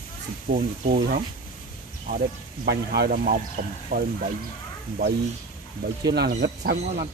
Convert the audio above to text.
សពូនសពូលហ្នឹងអត់ទេបាញ់ហើយដល់ម៉ោង7 8 8 8ជាងឡើងល្ងឹតសឹងឡើង។